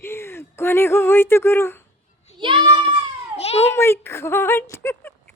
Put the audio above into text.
ಕೊನೆಗೂ ಹೋಯ್ತು ಗುರು. Oh my God.